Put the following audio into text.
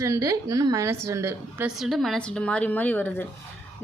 2, இன்னொன்று -2, +2 -2 மாறி மாறி வருது.